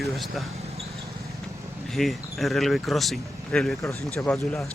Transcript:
व्यवस्था. हे railway crossing, railway क्रॉसिंगच्या बाजूला.